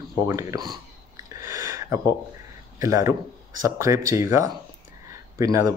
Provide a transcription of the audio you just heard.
പോകേണ്ടി വരും. അപ്പോൾ എല്ലാവരും സബ്സ്ക്രൈബ് ചെയ്യുക. പിന്നെ അത്.